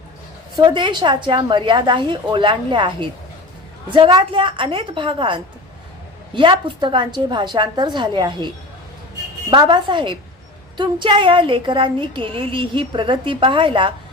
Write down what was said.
स्वदेशाच्या मर्यादाही ओलांडल्या आहेत. जगातल्या अनेक भागांत या पुस्तकांचे भाषांतर झाले आहे. बाबासाहेब, तुमच्या या लेकरांनी केलेली ही प्रगती पाहायला.